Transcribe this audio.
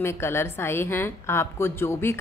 में कलर्स आए हैं, आपको जो भी।